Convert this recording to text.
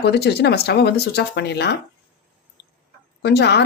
கொதிச்சிருச்சு. நம்ம ஸ்டவ்வை வந்து சுவிட்ச் ஆஃப் பண்ணிடலாம். கொஞ்சம் ஆற.